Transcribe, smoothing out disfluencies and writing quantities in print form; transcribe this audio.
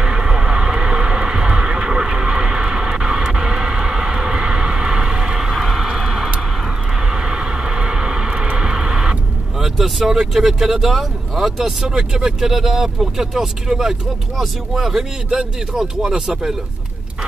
Attention le Québec-Canada, attention le Québec-Canada pour 14 km, 33 01, Rémi Dandy 33, là s'appelle.